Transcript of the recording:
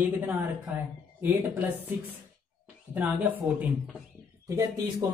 ये कितना आ रखा है 8 + 6 कितना आ गया 14, ठीक है। 30,